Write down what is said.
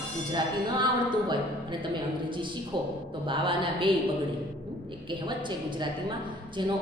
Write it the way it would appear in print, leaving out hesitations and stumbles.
ગુજરાતી ન આવડતું હોય અને તમે અંગ્રેજી શીખો તો બાવાના બેય બગડે. એક કહેવત છે ગુજરાતીમાં, જેનો.